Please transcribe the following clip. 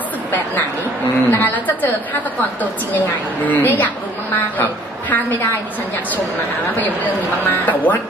สืบแบบไหน นะคะแล้วจะเจอฆาตกรตัวจริงยังไงเนี่ยอยากรู้มากๆเลยพลาดไม่ได้ดิฉันอยากชมนะคะภาพยนตร์เรื่องนี้มากๆ แต่ว่า